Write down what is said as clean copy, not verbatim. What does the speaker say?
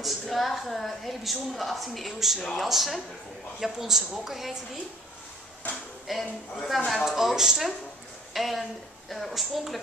Ze dragen hele bijzondere 18e eeuwse jassen. Japanse rokken heten die. En die kwamen uit het oosten. En oorspronkelijk.